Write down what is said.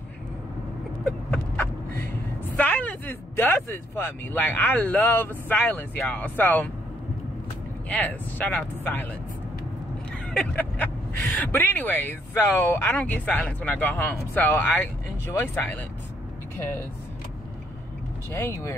Silence does it for me. Like, I love silence, y'all. So, yes, shout out to silence. But anyways, so I don't get silence when I go home. So I enjoy silence because January.